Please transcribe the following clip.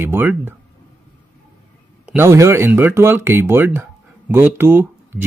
Keyboard. Now here in virtual keyboard, go to